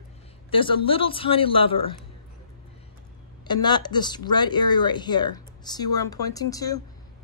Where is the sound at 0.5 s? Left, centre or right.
Centre.